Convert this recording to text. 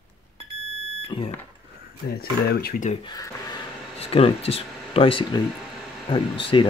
Yeah, there to there, which we do. Just gonna just basically, I hope you can see that.